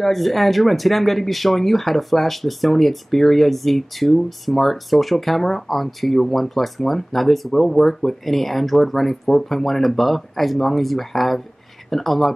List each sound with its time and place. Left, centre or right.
0.0 s speech: centre